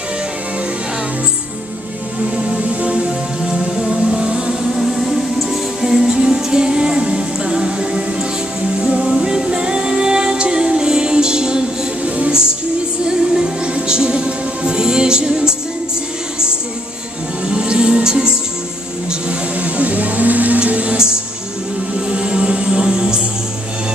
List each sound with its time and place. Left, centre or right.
2.7 s music: right
3.0 s music: centre
4.6 s music: centre
13.3 s music: centre
17.5 s music: right
19.6 s music: right
20.6 s music: right